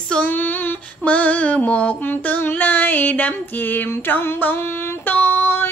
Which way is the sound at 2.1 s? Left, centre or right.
Left.